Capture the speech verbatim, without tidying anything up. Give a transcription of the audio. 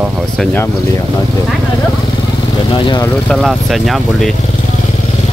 Họ sẽ nhá một li họ nói chuyện. Rồi nó cho lúc ta là sẽ nhá một li.